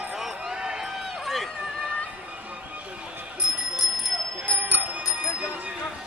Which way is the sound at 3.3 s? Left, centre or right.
Centre.